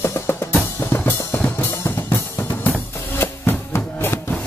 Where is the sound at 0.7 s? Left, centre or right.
Left.